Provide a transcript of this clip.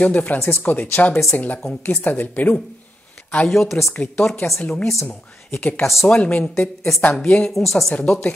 De Francisco de Chávez en la conquista del Perú. Hay otro escritor que hace lo mismo y que casualmente es también un sacerdote.